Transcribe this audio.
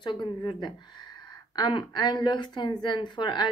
Würde. Am einleuchtendsten vor.